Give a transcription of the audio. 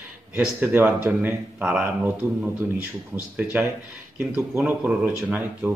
ভেস্তে দেওয়ার জন্যে তারা নতুন নতুন ইস্যু খুঁজতে চায়, কিন্তু কোনো প্ররোচনায় কেউ।